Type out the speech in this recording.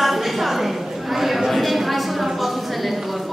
Այո, իրենք այսօր ապացուցել են, որ